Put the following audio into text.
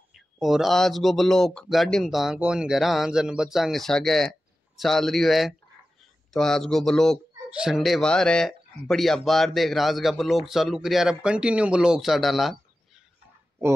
और आज को ब्लॉग गाड़ी में तो हाँ कोनी, घरां हाँ जन बच्चा के सागे चाल रियो है। तो आज को ब्लॉग संडे वार है, बढ़िया वार देख आज का ब्लॉग चालू करिया, अब कंटिन्यू ब्लॉग चाढ़ांला।